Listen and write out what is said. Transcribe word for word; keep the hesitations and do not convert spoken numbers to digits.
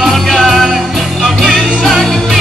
Guy. I wish I could be.